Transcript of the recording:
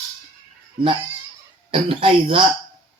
नाही जा.